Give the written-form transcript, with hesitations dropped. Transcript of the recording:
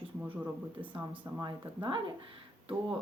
Щось можу робити сам, сама і так далі, то